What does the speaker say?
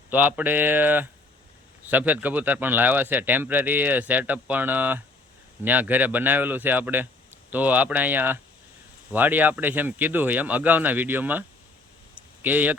તો આપણે સફેદ કબૂતર પણ લાવ્યા છે. ટેમ્પરરી સેટઅપ પણ ત્યાં ઘરે બનાવેલું છે આપણે. તો આપણે અહીંયા વાડી આપણે જેમ કીધું હોય એમ અગાઉના વિડીયોમાં કે એક.